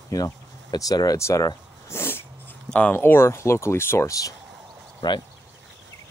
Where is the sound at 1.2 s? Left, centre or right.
Left.